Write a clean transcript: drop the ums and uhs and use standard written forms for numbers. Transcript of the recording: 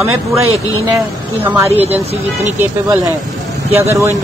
हमें पूरा यकीन है कि हमारी एजेंसी इतनी केपेबल है कि अगर वो।